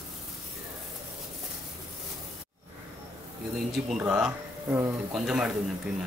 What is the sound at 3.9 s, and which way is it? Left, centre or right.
Speech, centre.